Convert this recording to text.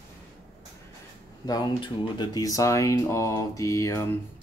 Down to the design of the